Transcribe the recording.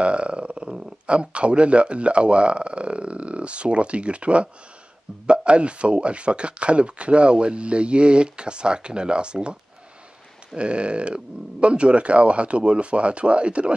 ئەم قەولە لە ئەوە سوڕەتی گرتووە بە ئەلفە و ئەلفەکە قەلب کراوە لە یەک کە ساکنە لە ئەسڵدا، بەم جۆرە کە ئاوە هاتووە بۆ لەفە هاتووە. ئیتر.